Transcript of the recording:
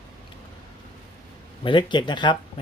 หมายเลข7นะครับ